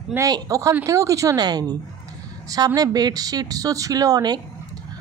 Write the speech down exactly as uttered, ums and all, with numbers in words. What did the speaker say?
নেয়, ওখান থেকেও কিছু নেয়নি। সামনে বেডশিটসও ছিল অনেক।